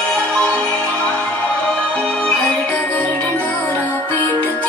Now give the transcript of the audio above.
हर डगर ढिंढोरा पीटती।